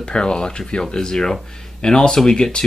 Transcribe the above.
The parallel electric field is zero. And also we get to